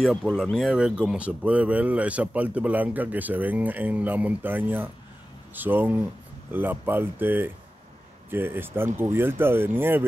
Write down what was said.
Por la nieve, como se puede ver, esa parte blanca que se ven en la montaña son la parte que están cubiertas de nieve.